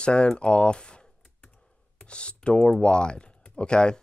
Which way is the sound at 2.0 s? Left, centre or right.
Left.